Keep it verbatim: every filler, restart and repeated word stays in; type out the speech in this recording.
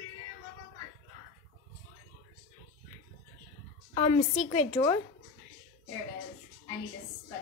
Um, secret door? Here it is. I need to.